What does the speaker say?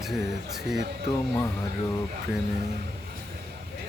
মজেছি তোমার প্রেমে।